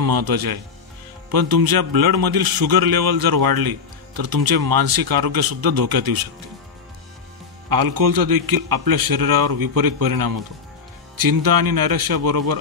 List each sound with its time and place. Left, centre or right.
0.0 s a man's voice: right
7.7 s a man's voice: right